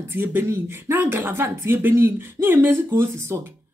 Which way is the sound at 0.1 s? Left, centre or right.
Right.